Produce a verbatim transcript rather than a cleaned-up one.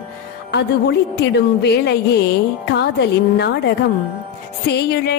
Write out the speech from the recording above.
அது ஒளித்திடும் வேளையே காதலின் நாடகம். சேயிழை.